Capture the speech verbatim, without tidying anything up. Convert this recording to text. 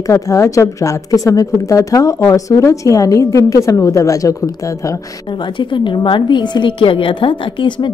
का था जब रात के समय खुलता था और सूरज यानी दिन के समय वो दरवाजा खुलता था। दरवाजे का निर्माण भी इसीलिए किया गया था ताकि इसमें।